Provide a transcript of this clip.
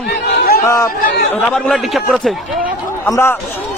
Rubber bullet নিক্ষেপ করেছে। আমরা।